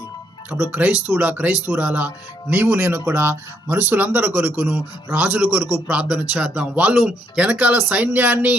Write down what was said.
కాబట్టి క్రైస్తవుడా, క్రైస్తవురాలా, నీవు నేను కూడా మనుషులందరి కొరకును రాజుల కొరకు ప్రార్థన చేద్దాం. వాళ్ళు వెనకాల సైన్యాన్ని.